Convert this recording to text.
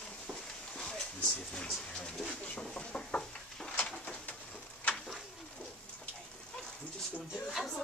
Let me see if anyone's here. Sure. We just go in here.